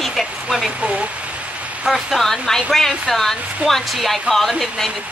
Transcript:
He's at the swimming pool. Her son, my grandson, Squanchy, I call him. His name is